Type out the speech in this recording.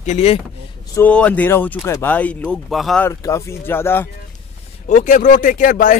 के लिए। सो अंधेरा हो चुका है भाई, लोग बाहर काफ़ी ज़्यादा। Okay bro, take care, bye.